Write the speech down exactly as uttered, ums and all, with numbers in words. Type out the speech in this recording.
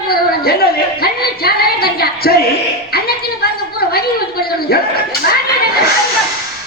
என்னது? கல்லு சாராயம் கஞ்சா. சரி. அன்னைக்குன்னு பாருங்க, பூரா வழி விட்டு போடுறது. என்ன?